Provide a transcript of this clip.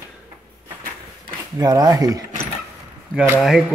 Garaje. Garaje.